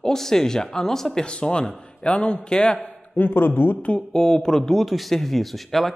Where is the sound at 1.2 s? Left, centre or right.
Centre.